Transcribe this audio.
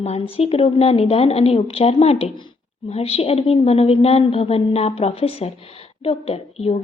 માનસિક રોગના નિદાન અને ઉપચાર માટે મહર્ષિ અરવિંદ મનોવિજ્ઞાન ભવનના પ્રોફેસર ડૉક્ટર.